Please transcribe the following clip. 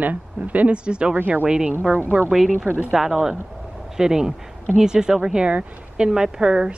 Finn is just over here waiting. We're waiting for the saddle fitting, and he's just over here in my purse.